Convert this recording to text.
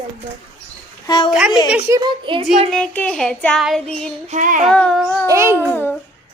হ্যাঁ, ওই আমি বেশিরভাগ জিনে কে হ্যাঁ 4 দিন। হ্যাঁ, এই।